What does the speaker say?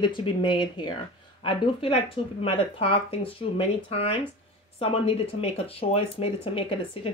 To be made here. I do feel like two people might have talked things through many times. Someone needed to make a choice, needed to make a decision.